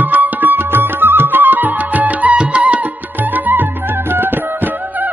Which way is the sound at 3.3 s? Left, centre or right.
Right.